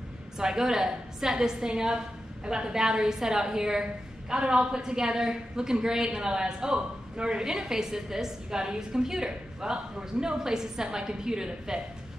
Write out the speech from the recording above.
So I go to set this thing up. I've got the battery set out here, got it all put together, looking great, and then I realized, oh, in order to interface with this, you gotta use a computer. Well, there was no place to set my computer that fit.